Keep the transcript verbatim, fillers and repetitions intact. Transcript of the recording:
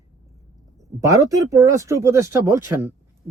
ভারতের পররাষ্ট্র উপদেষ্টা বলছেন।